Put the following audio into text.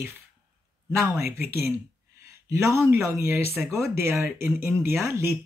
Now I begin. Long, long years ago, there in India lived